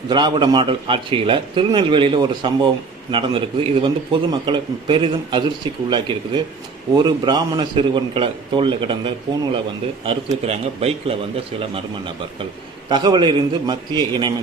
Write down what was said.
திராவிட model ஆட்சியில் திருநெல்வேலியில் ஒரு சம்பவம் நடந்திருக்குது. இது வந்து பொதுமக்களை பெரிதும் அதிர்ச்சிக்கு உள்ளாக்கி இருக்குது. ஒரு பிராமண சிறுவன்களை தோளில் கிடந்த பூணூலை வந்து அறுத்துருக்கிறாங்க பைக்கில் வந்த சில மர்ம நபர்கள். தகவல் இருந்து மத்திய இணையமைச்சர்.